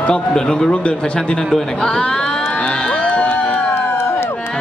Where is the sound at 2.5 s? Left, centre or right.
Left.